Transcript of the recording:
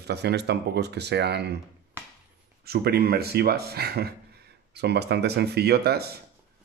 Ilustraciones tampoco es que sean súper inmersivas, son bastante sencillotas.